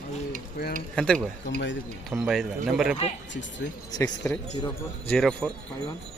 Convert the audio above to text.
ఎంత? 95. 95. నెంబర్ రేపు? 63. 63. 04. 04. 51.